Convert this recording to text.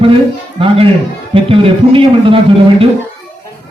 நாங்கள் பெற்ற ஒரு புண்ணியம் என்றுதான் சொல்ல வேண்டும்.